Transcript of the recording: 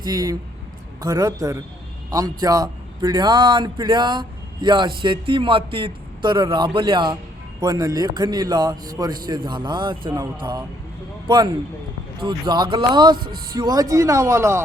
खरं तर आमच्या पिढ्यानपिढ्या या शेतीमातीत तर राबल्या, पण लेखणीला स्पर्श झालाच नव्हता. पण तू जागलास शिवाजी नावाला.